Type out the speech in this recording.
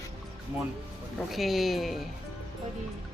มน โอเค พอดี